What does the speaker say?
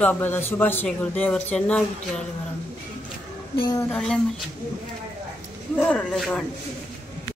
ಹಬ್ಬದ ಶುಭಾಶಯಗಳು. ದೇವರು ಚೆನ್ನಾಗಿಟ್ಟಿರಲಿ ಇವರನ್ನು. ದೇವರು ಒಳ್ಳೆ ಮಾಡಿ. ದೇವರು ಒಳ್ಳೇದು ಮಾಡಿ.